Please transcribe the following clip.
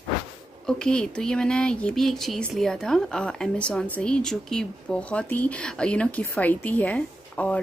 Okay, तो ये मैंने ये भी एक चीज़ लिया था अमेज़ॉन से ही, जो कि बहुत ही किफ़ायती है। और।